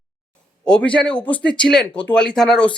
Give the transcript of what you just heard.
অভিযানে উপস্থিত ছিলেন কোতোয়ালি থানার ওসি।